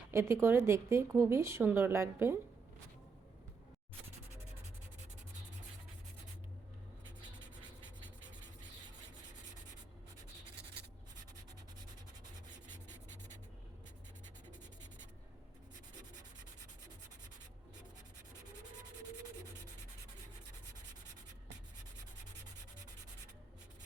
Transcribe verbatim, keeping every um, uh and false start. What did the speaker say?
এতে করে দেখতে খুবই সুন্দর লাগবে।